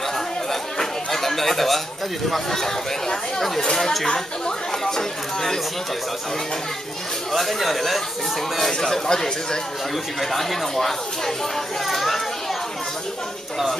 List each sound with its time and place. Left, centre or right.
0.5 s chatter: centre
3.3 s speech: centre
4.8 s chatter: centre
7.3 s speech: centre
8.8 s speech: left
10.3 s speech: centre